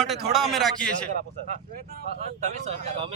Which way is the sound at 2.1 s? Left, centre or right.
Right.